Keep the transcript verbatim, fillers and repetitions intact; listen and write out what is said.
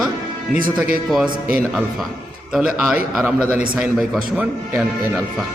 নিচে থাকে cos N alpha. তাহলে আই, আর আমরা জানি sign by cos সমান tan N alpha.